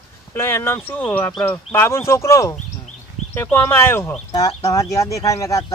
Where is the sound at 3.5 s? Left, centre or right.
Left.